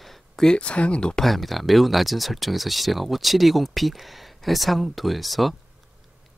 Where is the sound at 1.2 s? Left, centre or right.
Centre.